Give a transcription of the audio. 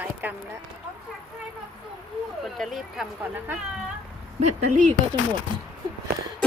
ายกรัมแล้ว ควรจะรีบทำก่อนนะคะ แบตเตอรี่ก็จะหมด